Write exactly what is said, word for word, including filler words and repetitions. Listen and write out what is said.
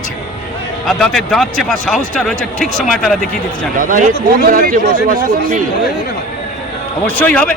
আর দাঁতের দাঁত চেপা সাহসটা রয়েছে, ঠিক সময় তারা দেখিয়ে দিতে জানে। দাদা, এ কোন রাজ্যে বসবাস করছি? অবশ্যই হবে।